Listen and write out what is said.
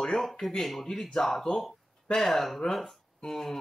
Che viene utilizzato per